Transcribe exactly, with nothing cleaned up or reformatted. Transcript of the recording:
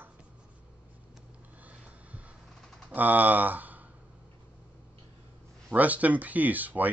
Uh, rest in peace, White.